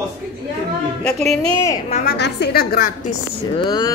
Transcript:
Ke klinik, mama kasih dah gratis.